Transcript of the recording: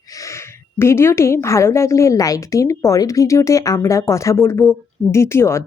ভিডিওটি ভালো লাগলে লাইক দিন। পরের ভিডিওতে আমরা কথা বলবো দ্বিতীয়।